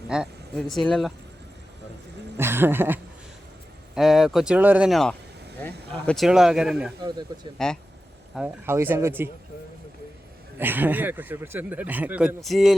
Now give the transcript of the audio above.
സീനില്ലല്ലോ. കൊച്ചിയിലുള്ളവർ തന്നെയാണോ? കൊച്ചിയിലുള്ള ആൾക്കാർ തന്നെയാ? How is Kochi? Kochi.